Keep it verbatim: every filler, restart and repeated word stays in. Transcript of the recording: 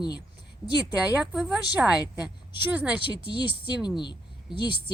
Діти, а як ви вважаєте, що значить їстівні? Їстівні.